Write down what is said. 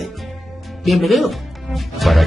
Bienvenido. Para.